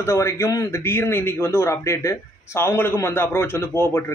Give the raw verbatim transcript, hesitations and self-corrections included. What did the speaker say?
பொறுத்த வரைக்கும் திடீர்னு இன்றைக்கி வந்து ஒரு அப்டேட்டு. ஸோ அவங்களுக்கும் வந்து அப்ரோச் வந்து போகப்பட்டிருக்கு.